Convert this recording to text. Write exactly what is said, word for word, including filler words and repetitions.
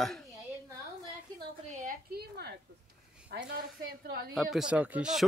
Aí ele, não, não é aqui não. Eu falei, é aqui, Marcos. Aí na hora que você entrou ali, Olha o pessoal aqui, show.